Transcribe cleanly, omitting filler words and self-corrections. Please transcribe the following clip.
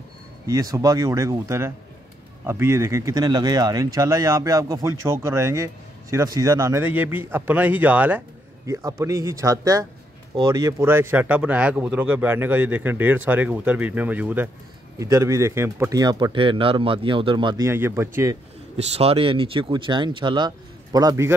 ये सुबह के उड़े कबूतर है। अभी ये देखें कितने लगे आ रहे हैं। इंशाल्लाह यहाँ पे आपको फुल शौक कर रहेंगे, सिर्फ सीज़न आने दे। ये भी अपना ही जाल है, ये अपनी ही छत है और ये पूरा एक सेटअप बनाया है कबूतरों के बैठने का। ये देखें ढेर सारे कबूतर बीच में मौजूद है। इधर भी देखें पट्टियाँ पट्ठे, नर मादियाँ, उधर मादियाँ, ये बच्चे, ये सारे हैं, नीचे कुछ हैं। इंशाल्लाह बड़ा बिगर।